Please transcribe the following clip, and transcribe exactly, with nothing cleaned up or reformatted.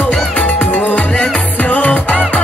Roll it slow.